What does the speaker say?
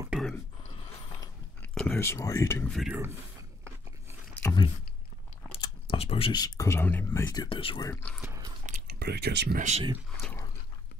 Doing an ASMR eating video. I mean, I suppose it's because I only make it this way, but it gets messy.